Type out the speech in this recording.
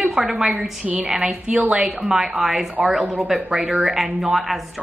Part of my routine, and I feel like my eyes are a little bit brighter and not as dark.